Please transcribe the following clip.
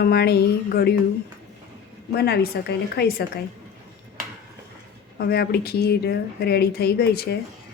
પ્રમાણે ગળ્યું બનાવી શકાય ને ખાઈ શકાય. હવે આપણી ખીર રેડી થઈ ગઈ છે.